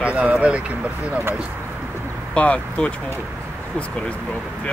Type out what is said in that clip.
I na velikim brzinama isto. Pa to ćemo uskoro isprobati.